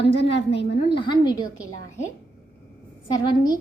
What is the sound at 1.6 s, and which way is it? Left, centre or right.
Speech, right.